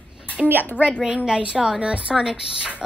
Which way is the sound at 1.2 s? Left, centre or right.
Right.